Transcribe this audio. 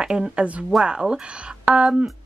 In as well.